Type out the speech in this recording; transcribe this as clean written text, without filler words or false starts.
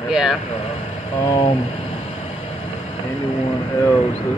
Yeah. Anyone else?